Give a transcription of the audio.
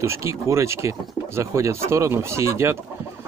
Петушки, курочки заходят в сторону, все едят.